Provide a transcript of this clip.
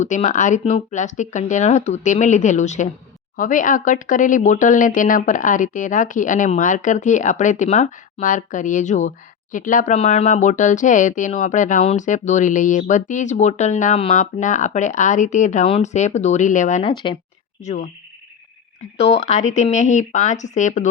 તેમાં આ રીતનું પ્લાસ્ટિક કન્ટેનર હતું તે મેં લીધેલું છે. હવે આ કટ કરેલી બોટલને તેના પર આ રીતે રાખી અને માર્કરથી આપણે તેમાં માર્ક કરીએ. જુઓ, જેટલા પ્રમાણમાં બોટલ છે તેનો આપણે રાઉન્ડ શેપ દોરી લઈએ. બધી જ બોટલના માપના આપણે આ રીતે રાઉન્ડ શેપ દોરી લેવાના છે. જુઓ, તો આ રીતે મેં અહીં 5 શેપ.